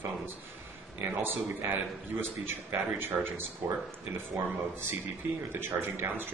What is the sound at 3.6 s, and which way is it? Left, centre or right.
Speech, right.